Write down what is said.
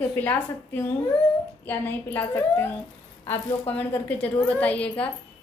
पिला सकती हूँ या नहीं पिला सकती हूँ, आप लोग कमेंट करके ज़रूर बताइएगा।